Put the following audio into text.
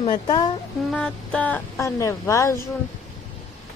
Μετά να τα ανεβάζουν.